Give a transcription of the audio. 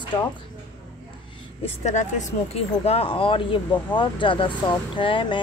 Stock इस तरह के स्मोकी होगा और ये बहुत ज़्यादा सॉफ्ट है। मैं।